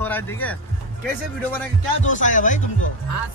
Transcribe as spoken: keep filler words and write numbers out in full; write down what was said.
हो रहा है, ठीक है। कैसे वीडियो बना के क्या जोश आया भाई तुमको?